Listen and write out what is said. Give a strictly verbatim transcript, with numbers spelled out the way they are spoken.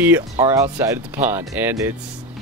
We are outside at the pond and it's